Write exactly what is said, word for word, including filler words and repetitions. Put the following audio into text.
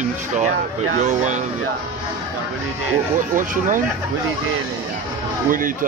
Didn't start it, but you're one of the. Yeah, yeah, Willie Daly. What, what, what's your name? Willie Daly, yeah. Willie.